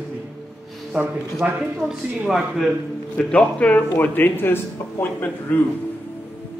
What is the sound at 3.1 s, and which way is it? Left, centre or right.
A man's voice, left.